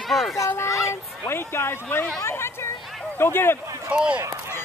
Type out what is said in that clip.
First. Go Lions. Wait, guys, wait. Go get him. Cole.